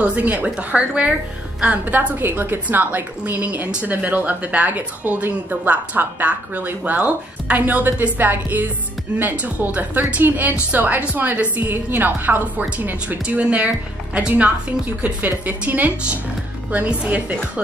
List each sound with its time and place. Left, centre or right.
0.0 s a woman's voice: right
15.0 s speech: right